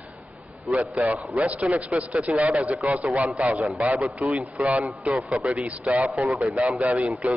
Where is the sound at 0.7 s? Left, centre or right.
Centre.